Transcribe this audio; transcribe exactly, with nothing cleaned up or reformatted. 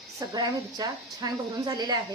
सगळ्या मिरच्या छान भरून झालेल्या आहेत.